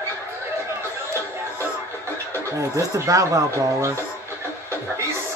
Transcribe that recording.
Hey, this the Bow Wow Baller. He's